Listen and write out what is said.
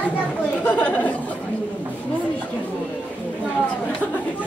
何してんの？